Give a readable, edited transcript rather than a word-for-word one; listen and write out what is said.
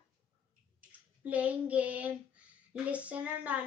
Playing game, listen and.